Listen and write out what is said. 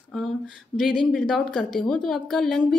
Breathe in breathe out करते हो तो आपका लंग भी।